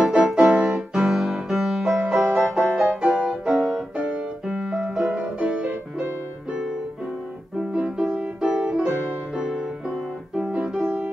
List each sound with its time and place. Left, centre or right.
0.0 s music: centre
4.7 s music: centre